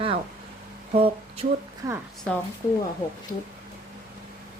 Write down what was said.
9 6 ชุดค่ะ 2 ตัว 6 ชุด